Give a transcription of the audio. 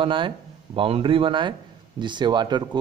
बनाए, बाउंड्री बनाए, जिससे वाटर को।